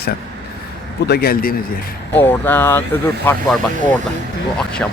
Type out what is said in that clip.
Bu da geldiğimiz yer. Oradan öbür park var bak orada. Bu akşam.